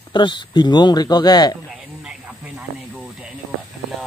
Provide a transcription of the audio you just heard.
Terus bingung Riko ke. Gak enek kabenane iku, dekne kok gak gelem.